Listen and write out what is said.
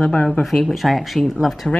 Biography, which I actually love to read.